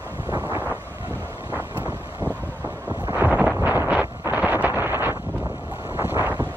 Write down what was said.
(no speech)